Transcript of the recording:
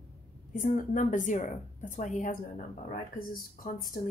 He's number zero. That's why he has no number, right? Because he's constantly